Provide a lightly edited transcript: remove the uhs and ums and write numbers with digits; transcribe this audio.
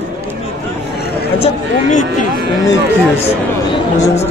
Qancha? 10 200. 10 200. O'zimiz.